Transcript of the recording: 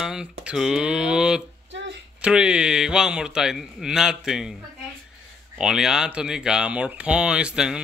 1, 2, 3. One more time. Nothing. Okay. Only Anthony got more points than